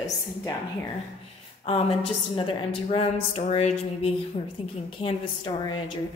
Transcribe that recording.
Down here. And just another empty room, storage, maybe we were thinking canvas storage or